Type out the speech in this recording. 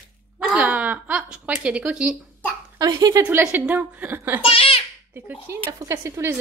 Voilà. Ah, je crois qu'il y a des coquilles. Ah mais t'as tout lâché dedans. Des coquilles, il faut casser tous les œufs.